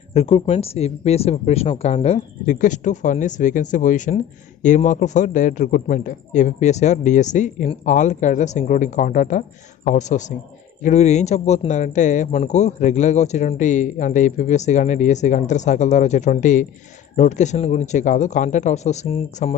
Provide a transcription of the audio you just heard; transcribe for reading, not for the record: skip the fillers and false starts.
Recruitments APPSC preparation of calendar, request to furnish vacancy position earmarked for direct recruitment APPSC or DSC in all cadres including contract outsourcing. ఇక్కడ వీరు ఏం చెప్పబోతున్నారంటే మనకు రెగ్యులర్గా వచ్చేటువంటి అంటే APPSC కానీ డిఎస్సి కానీ ఇతర శాఖల ద్వారా వచ్చేటువంటి నోటిఫికేషన్ల గురించే కాదు, కాంట్రాక్ట్ అవుట్సోర్సింగ్ సంబంధించి.